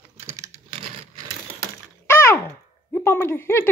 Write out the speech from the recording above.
Ow! You want me to hit.